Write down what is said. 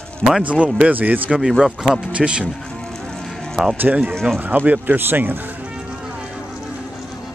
Mine's a little busy. It's going to be rough competition. I'll tell you, I'll be up there singing.